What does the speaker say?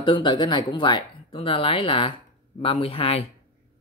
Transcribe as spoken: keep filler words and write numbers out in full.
Tương tự cái này cũng vậy, chúng ta lấy là ba mươi hai.